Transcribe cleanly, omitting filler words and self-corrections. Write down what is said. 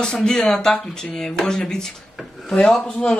Sam da ide na takmičenje vožnje bicikla. Pa ja opasno.